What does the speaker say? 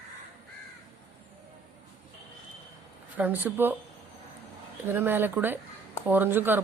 Friends, ഇപ്പോൾ ഇതിന് മേലെ കൂടെ ഓറഞ്ചും കറുപ്പും.